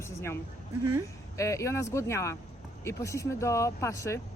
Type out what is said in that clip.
Się z nią. I ona zgłodniała. I poszliśmy do paszy.